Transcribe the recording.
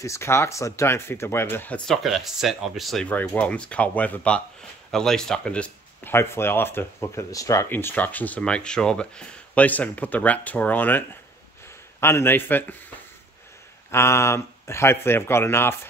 This car, because I don't think the weather, it's not going to set obviously very well in this cold weather, but at least I can just, hopefully I'll have to look at the instructions to make sure, but at least I can put the Raptor on it, underneath it. Hopefully I've got enough.